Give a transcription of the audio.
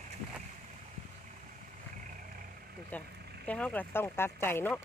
นี่จ้ะแต่เขาก็ต้องตัดใจเนาะ